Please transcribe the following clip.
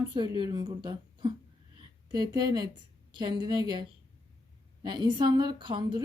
Söylüyorum buradan. TTNet, kendine gel. Yani insanları kandırıyor.